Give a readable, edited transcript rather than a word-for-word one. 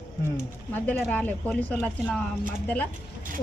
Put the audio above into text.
మధ్యలో రాలే, పోలీసు వాళ్ళు వచ్చిన మధ్యలో.